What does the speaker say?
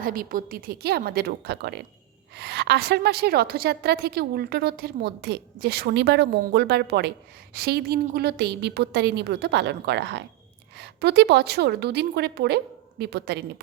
বিপত্তি থেকে আমাদের রক্ষা করেন। আষাঢ় মাসের রথযাত্রা থেকে উল্টো রথের মধ্যে যে শনিবার ও মঙ্গলবার পড়ে, সেই দিনগুলোতেই বিপত্তারিণী ব্রত পালন করা হয়। প্রতি বছর দুদিন করে পড়ে বিপত্তারিণী।